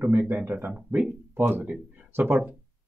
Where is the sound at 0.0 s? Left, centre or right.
Right.